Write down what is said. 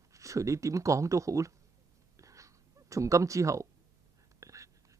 隨你點講都好啦。從今之後，